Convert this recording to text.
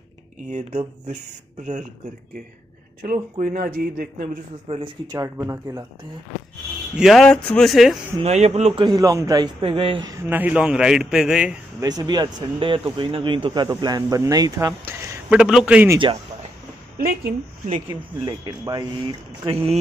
ये the whisperer करके। चलो कोई ना, आज यही देखते हैं, मुझे सबसे पहले इसकी चार्ट बना के लाते हैं। यार आज सुबह से ना ही अपन लोग कहीं लॉन्ग ड्राइव पे गए, ना ही लॉन्ग राइड पे गए। वैसे भी आज संडे है तो कहीं ना कहीं तो क्या तो प्लान बनना ही था, बट अपन लोग कहीं नहीं जा पाए। लेकिन लेकिन लेकिन भाई कहीं।